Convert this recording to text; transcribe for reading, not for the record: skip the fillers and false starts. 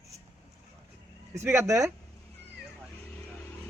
Speaker they.